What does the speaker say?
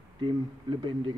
dem lebendigen.